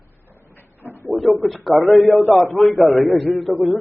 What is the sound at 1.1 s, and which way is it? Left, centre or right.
A man's voice, centre.